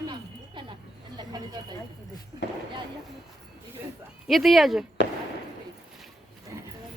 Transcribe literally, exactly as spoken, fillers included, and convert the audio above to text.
इथं या जो.